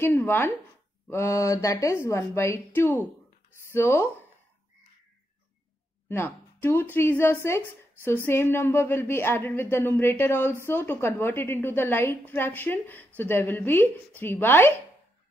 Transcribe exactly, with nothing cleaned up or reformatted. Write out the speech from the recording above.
One, uh, that is one by two. So now two threes are six. So same number will be added with the numerator also to convert it into the like fraction. So there will be three by.